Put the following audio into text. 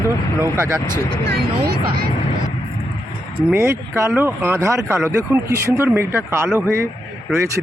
নৌকা যাচ্ছে। নৌকা। মেঘ কালো, আঁধার কালো। দেখুন কি সুন্দর মেঘটা কালো হয়ে রয়েছে।